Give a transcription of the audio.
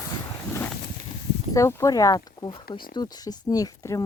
Все в порядку. Ось тут ще сніг тримає.